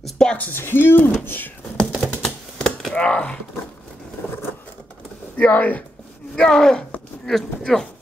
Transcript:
This box is huge. Ah. Yeah. Yeah.